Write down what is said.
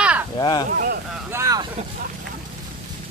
Ya.